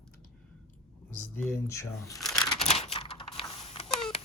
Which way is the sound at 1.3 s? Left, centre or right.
Centre.